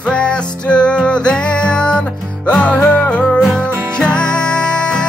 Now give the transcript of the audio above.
Faster than a hurricane.